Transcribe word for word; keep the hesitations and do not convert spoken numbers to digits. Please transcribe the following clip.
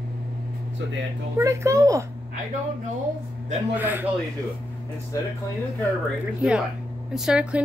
So Dad told Where'd it go? I don't know. Then what did I tell you to do? Instead of cleaning the carburetors, do Yeah. what? Instead of cleaning.